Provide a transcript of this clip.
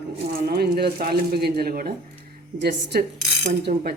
మనం ఇందులో తాలింపు గింజలు కూడా జస్ట్ కొంచెం.